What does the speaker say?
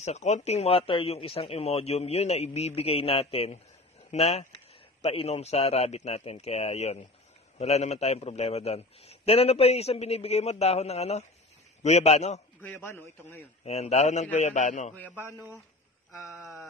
Sa konting water yung isang Imodium, yun na ibibigay natin na painom sa rabbit natin. Kaya yun. Wala naman tayong problema doon. Then ano pa yung isang binibigay mo? Dahon ng ano? Guyabano? Guyabano, ito ngayon. Ayan, dahon ng guyabano. Guyabano,